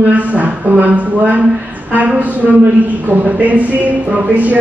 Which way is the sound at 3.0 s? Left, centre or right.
Right.